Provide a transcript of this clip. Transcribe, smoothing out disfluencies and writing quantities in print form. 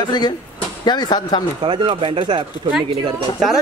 यहाँ पे देखिए, यहाँ भी साथ सामने। सारा जो आप बैंडर से आपको छोड़ने के लिए घर पर। सारा।